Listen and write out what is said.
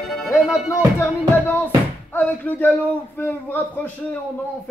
Et maintenant, on termine la danse avec le galop. Vous pouvez vous rapprocher, on fait.